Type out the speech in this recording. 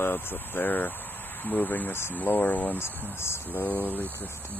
Clouds up there moving, there's some lower ones kind of slowly drifting.